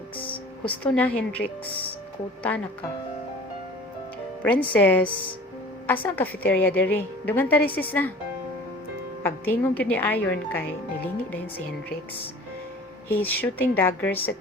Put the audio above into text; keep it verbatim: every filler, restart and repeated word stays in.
Husto na, Hendrix. Kuta na ka. Princess, asa ang cafeteria diri? Dungan ta sis na. Pagtingog yun ni Iron kay nilingi dayon si Hendrix. He is shooting daggers at.